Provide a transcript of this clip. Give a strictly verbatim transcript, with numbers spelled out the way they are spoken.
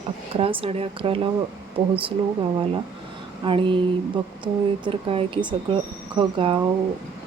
अकरा साडे अकराला पोहोचलो गावाला आणि बघतोय तर काय की सगळं अख्खं गाव.